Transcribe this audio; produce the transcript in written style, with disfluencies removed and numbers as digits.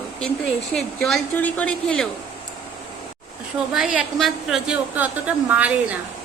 কিন্তু এসে জল চুরি করে খেলো। সবাই একমাত্র যে ওকে অতটা মারে না।